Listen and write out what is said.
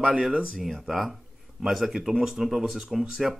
Trabalheirazinha, tá? Mas aqui estou mostrando para vocês como se